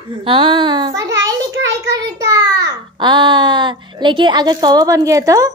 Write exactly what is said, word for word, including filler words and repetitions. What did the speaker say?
हाँ। पढ़ाई लिखाई करूता। आ, लेकिन अगर कौवा बन गया तो?